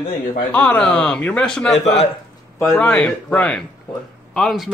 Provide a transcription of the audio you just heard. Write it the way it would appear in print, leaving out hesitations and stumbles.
Thing if I Autumn, you're messing up the Brian. What? Autumn's.